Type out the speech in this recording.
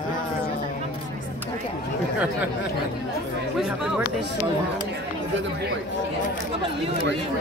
Happy birthday, How about you and me?